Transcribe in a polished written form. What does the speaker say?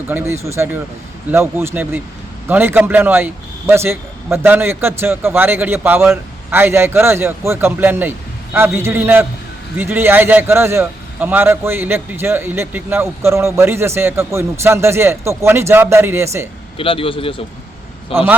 ઘણી બધી સોસાયટીઓ, લવકુશ ને બધી ઘણી કમ્પ્લેનો આવી. બસ એક બધાનું એક જ છે કે વારે ઘડીએ પાવર આવી જાય કરે છે, કોઈ કમ્પ્લેન નહીં. આ વીજળી આવી જાય કરે છે. અમારે કોઈ ઇલેક્ટ્રિકના ઉપકરણો બળી જશે કે કોઈ નુકસાન થશે તો કોની જવાબદારી રહેશે? કેટલા દિવસોથી? અમા.